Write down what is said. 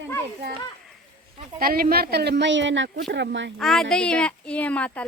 తల్లి మారు తల్లమ్మ, ఈమె నా కూతురమ్మ. అదే ఈమె మా తల్లి.